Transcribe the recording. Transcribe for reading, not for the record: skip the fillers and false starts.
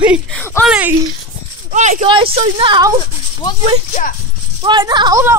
Ollie! Right, guys, so now... Right now,